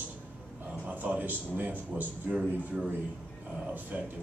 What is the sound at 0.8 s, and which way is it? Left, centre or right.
Speech, right.